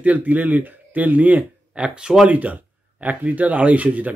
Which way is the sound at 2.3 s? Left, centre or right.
Right.